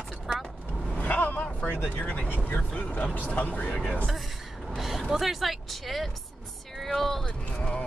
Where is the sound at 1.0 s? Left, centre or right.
Left.